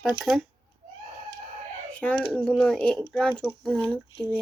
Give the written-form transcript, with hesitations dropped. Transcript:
Bakın. Şu an bunu ekran çok bulanık gibi.